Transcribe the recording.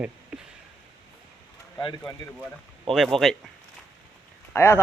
Okay, okay. Aya.